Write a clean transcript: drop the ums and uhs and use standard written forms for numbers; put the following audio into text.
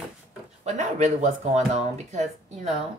Well, not really what's going on because, you know,